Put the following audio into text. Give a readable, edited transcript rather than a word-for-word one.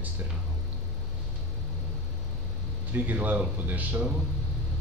External. Trigger level podešavamo.